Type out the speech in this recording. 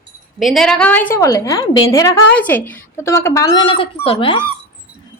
বেঁধে রাখা হয়েছে বলে, হ্যাঁ বেঁধে রাখা হয়েছে, তো তোমাকে বাঁধবে না তো কী করবে? হ্যাঁ।